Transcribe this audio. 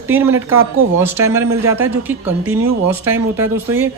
3 minute का आपको wash timer मिल जाता है, जो कि continue wash time होता है दोस्तों ये।